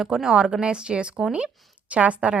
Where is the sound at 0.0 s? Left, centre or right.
Centre.